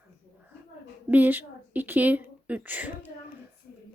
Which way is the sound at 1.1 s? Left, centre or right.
Centre.